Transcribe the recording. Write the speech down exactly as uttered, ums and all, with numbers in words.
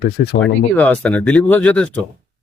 Party কি ব্যবস্থা নেই, দিলীপ ঘোষ যথেষ্ট।